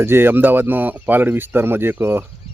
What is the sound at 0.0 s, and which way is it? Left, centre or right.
Speech, centre.